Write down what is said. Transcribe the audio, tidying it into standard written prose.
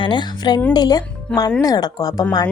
ഞാൻ ഫ്രണ്ടിൽ മണ്ണ് കിടക്കും. അപ്പം മണ്ണ്.